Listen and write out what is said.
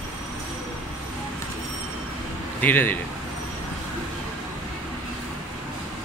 धीरे धीरे।